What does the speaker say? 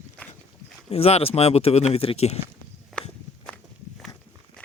І зараз має бути видно вітряки.